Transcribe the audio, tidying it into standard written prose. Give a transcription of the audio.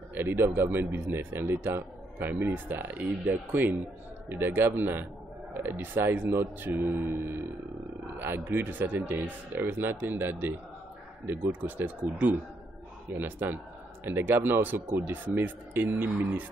A leader of government business and later prime minister. If the queen, if the governor decides not to agree to certain things, there is nothing that the Gold Coasters could do. You understand? And the governor also could dismiss any minister.